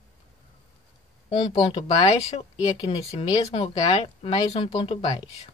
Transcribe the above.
Um ponto baixo e aqui nesse mesmo lugar mais um ponto baixo.